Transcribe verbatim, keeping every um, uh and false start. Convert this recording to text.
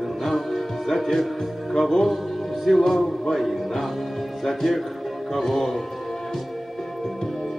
За тех, кого взяла война, за тех, кого.